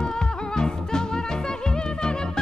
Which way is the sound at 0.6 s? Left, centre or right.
Left.